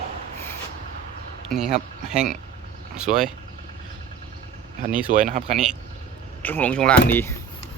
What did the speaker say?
นี่ครับแห้ง สวย คันนี้สวยนะครับคันนี้ ช่วงลงช่วงล่างดี